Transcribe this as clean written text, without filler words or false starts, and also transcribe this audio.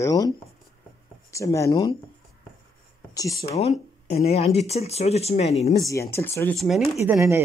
80، 90، هنايا عندي حتى 89، مزيان، حتى 89. إذا هنايا.